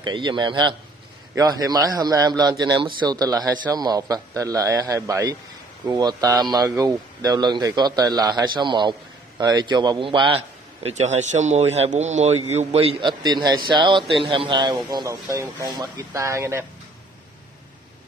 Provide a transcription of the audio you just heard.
Kỹ giùm em ha. Rồi thì máy hôm nay em lên cho anh em Mitsu tên là 261 nè, tên là E27 Kubota Magu, đeo lưng thì có tên là 261, Echo 343, Echo 260, 240, Ruby, Astin 26, Astin 22, một con đầu tiên, một con Makita nha anh em.